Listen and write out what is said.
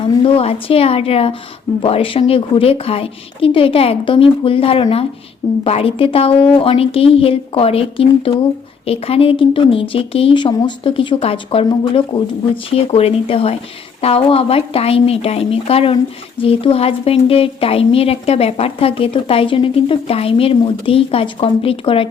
আনন্দ আছে আর বরের সঙ্গে ঘুরে খায়, কিন্তু এটা একদমই ভুল ধারণা। বাড়িতে তাও অনেকেই হেল্প করে, কিন্তু এখানে কিন্তু নিজেকেই সমস্ত কিছু কাজকর্মগুলো গুছিয়ে করে নিতে হয়, তাও আবার টাইমে টাইমে। কারণ যেহেতু হাজব্যান্ডের টাইমের একটা ব্যাপার থাকে, তো তাই জন্য কিন্তু টাইমের মধ্যেই কাজ কমপ্লিট করার।